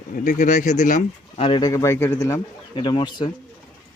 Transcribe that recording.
এটাকে রেখে দিলাম আর এটাকে বাই করে দিলাম, এটা মরছে।